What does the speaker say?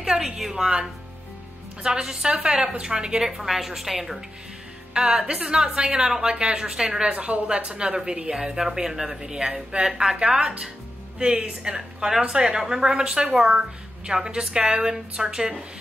Go to Uline, because I was just so fed up with trying to get it from Azure Standard. This is not saying I don't like Azure Standard as a whole. That's another video. That'll be in another video. But I got these, and quite honestly, I don't remember how much they were, but y'all can just go and search it.